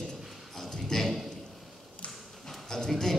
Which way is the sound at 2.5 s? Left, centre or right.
Centre.